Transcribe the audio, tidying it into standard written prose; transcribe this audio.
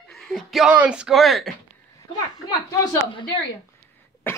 Go on, squirt. Come on, come on, throw something. I dare you.